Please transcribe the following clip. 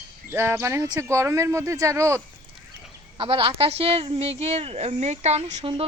মানে হচ্ছে গরমের মধ্যে যা রোদ, আবার আকাশের মেঘটা অনেক সুন্দর।